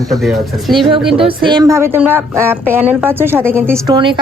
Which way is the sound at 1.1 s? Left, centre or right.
Centre.